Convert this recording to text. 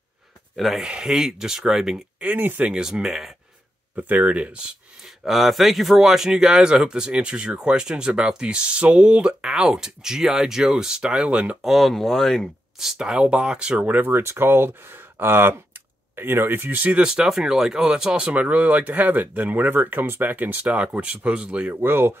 And I hate describing anything as meh, but there it is. Thank you for watching, you guys. I hope this answers your questions about the sold out G.I. Joe Stylin' Online Style Box or whatever it's called. You know, if you see this stuff and you're like, oh, that's awesome, I'd really like to have it, then whenever it comes back in stock, which supposedly it will,